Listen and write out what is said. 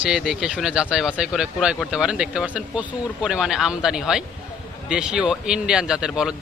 সে দেখে শুনে যাচাই বাছাই করে ক্রয় করতে পারেন। দেখতে পাচ্ছেন প্রচুর পরিমাণে আমদানি হয় দেশীয় ইন্ডিয়ান জাতের বলদ।